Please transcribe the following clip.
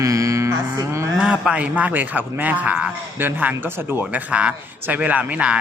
คลาสสิกมาก น่าไปมากเลยค่ะคุณแม่ค่ะ ใช่ เดินทางก็สะดวกนะคะ ใช้เวลาไม่นาน